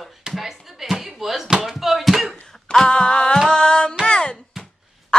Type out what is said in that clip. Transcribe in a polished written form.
Christ the babe was born for you. Amen.